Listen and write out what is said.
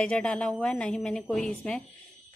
डाला हुआ है, ना ही मैंने कोई इसमें।